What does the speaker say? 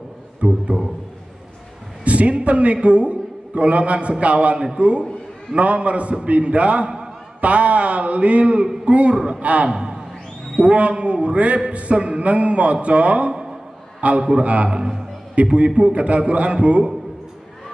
Tutuk. Sinten niku golongan sekawan niku? Nomor sepindah talil Quran. Wong urip seneng maca Al-Qur'an. Ibu-ibu gadah Al-Qur'an, Bu?